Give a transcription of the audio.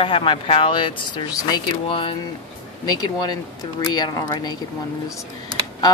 I have my palettes. There's Naked One and 3. I don't know where my Naked One is.